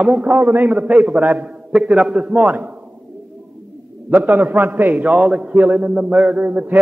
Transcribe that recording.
I won't call the name of the paper, but I picked it up this morning. Looked on the front page, all the killing and the murder and the